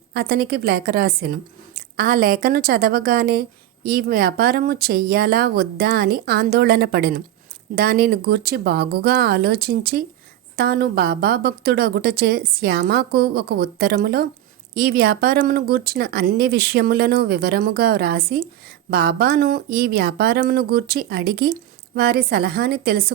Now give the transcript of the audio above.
అతనికి లేఖ రాసెను. ఆ లేఖను చదవగానే ఈ వ్యాపారము చెయ్యాలా వద్దా అని ఆందోళన పడెను. దానిని గూర్చి బాగుగా ఆలోచించి తాను బాబా భక్తుడగుటచే శ్యామకు ఒక ఉత్తరములో ఈ వ్యాపారమును గూర్చిన అన్ని విషయములను వివరముగా వ్రాసి బాబాను ఈ వ్యాపారమును గూర్చి అడిగి వారి సలహాని తెలుసు.